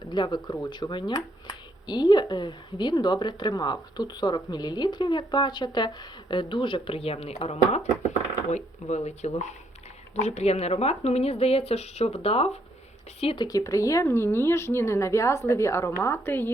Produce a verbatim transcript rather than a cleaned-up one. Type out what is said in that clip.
Для викручування. І він добре тримав. Тут сорок мілілітрів, як бачите, дуже приємний аромат. Ой, вилетіло. Дуже приємний аромат. Ну, мені здається, що в Dove всі такі приємні, ніжні, ненав'язливі аромати.